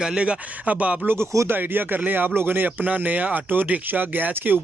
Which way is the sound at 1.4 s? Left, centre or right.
Right.